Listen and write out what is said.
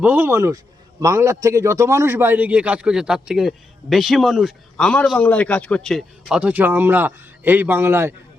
বহু মানুষ বাংলার থেকে যত মানুষ বাইরে গিয়ে কাজ করছে তার থেকে বেশি মানুষ আমার বাংলায় কাজ করছে, অথচ আমরা এই বাংলায়।